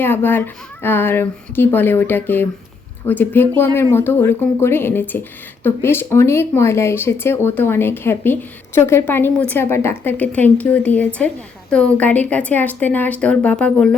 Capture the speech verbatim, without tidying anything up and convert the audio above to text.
আবার আর কি বলে ওইটাকে, ওই যে ভেকুয়ামের মতো ওরকম করে এনেছে। তো বেশ অনেক ময়লা এসেছে, ও তো অনেক হ্যাপি, চোখের পানি মুছে আবার ডাক্তারকে thank you দিয়েছে। তো গাড়ির কাছে আসতে না আসতে ওর বাবা বলল।